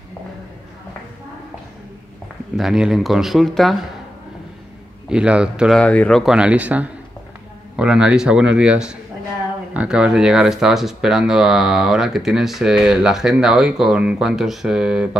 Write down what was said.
Daniel en consulta y la doctora Di Rocco, Analisa. Hola Analisa, buenos días. Hola, buenos Acabas de llegar, estabas esperando ahora que tienes la agenda hoy con cuántos.